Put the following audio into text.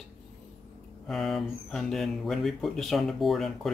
And then when we put this on the board and cut